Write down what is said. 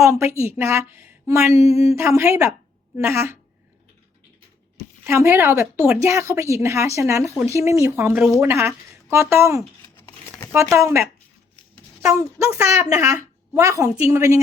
อมไปอีกนะคะ มันทำให้แบบนะคะ ทำให้เราแบบตรวจยากเข้าไปอีกนะคะ ฉะนั้นคนที่ไม่มีความรู้นะคะ ก็ต้องแบบ ต้องทราบนะคะ ว่าของจริงมันเป็นยังไง